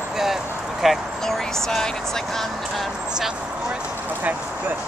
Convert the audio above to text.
The Lower East Side. It's like on South 4th. Okay, good.